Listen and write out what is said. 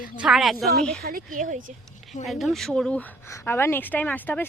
ছাড় একদমই খালি কি হয়েছে, একদম সরু। আবার নেক্সট টাইম আসতে হবে।